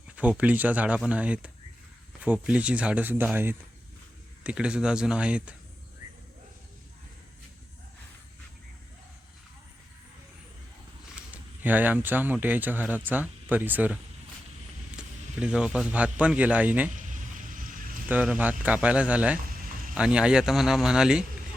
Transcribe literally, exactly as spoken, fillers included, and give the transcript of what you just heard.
फोपलीच्या झाडा पण आहेत, फोपलीची झाडंसुद्धा आहेत, तिकडे सुद्धा अजून आहेत. हे आहे आमच्या मोठ्या आईच्या घराचा परिसर. इकडे जवळपास भात पण केला आईने, तर भात कापायला झाला आहे. आणि आई आता म्हणा म्हणाली.